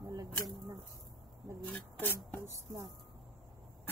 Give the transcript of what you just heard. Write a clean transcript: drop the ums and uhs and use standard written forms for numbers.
Nalagyan na ng naging compost na.